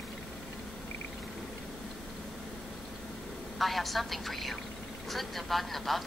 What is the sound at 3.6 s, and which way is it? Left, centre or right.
A woman's voice, centre.